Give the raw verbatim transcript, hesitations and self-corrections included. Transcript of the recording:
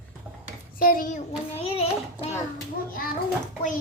சரி, கொஞ்சம் இரு. நான் என் ரூமுக்கு போய்.